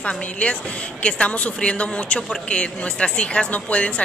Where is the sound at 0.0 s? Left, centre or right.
Left.